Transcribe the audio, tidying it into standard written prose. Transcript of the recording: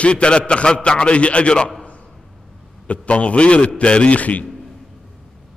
شئت لاتخذت عليه اجرا. التنظير التاريخي.